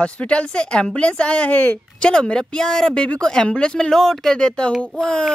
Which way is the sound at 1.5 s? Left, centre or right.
Left.